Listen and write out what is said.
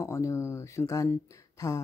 어느 순간 다.